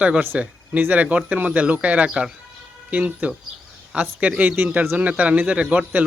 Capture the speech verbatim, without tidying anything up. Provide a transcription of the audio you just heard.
করছে নিজের গর্তের মধ্যে লুকায় রাখার, কিন্তু আজকের এই দিনটার জন্য তারা নিজের গর্তে।